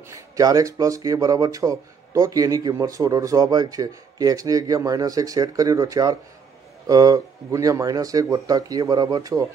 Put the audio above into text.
4 x plus કે બરાબર 6, તો કેની કિંમત શોધો. તો સ્વાભાવિક છે કે એક્સની જગ્યાએ minus x set કરીએ તો 4 ગુણ્યા માઇનસ 1 વત્તા કે બરાબર 6.